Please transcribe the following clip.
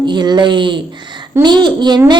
இல்லை. நீ என்ன